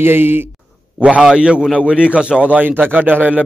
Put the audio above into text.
Waxaa iyaguna weli ka socda inta ka dhexle.